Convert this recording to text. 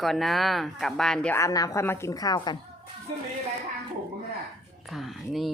ก่อนนะ กลับบ้านเดี๋ยวอาบน้ำค่อยมากินข้าวกัน ค่ะนี่